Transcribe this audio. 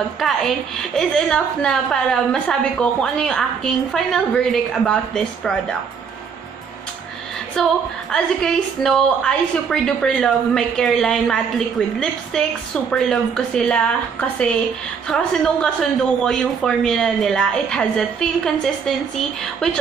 Pagkain is enough na para masabi ko kung ano yung aking final verdict about this product. So, as you guys know, I super duper love my Careline Matte Liquid Lipsticks. Super love ko sila kasi kasundong-kasundo ko yung formula nila. It has a thin consistency which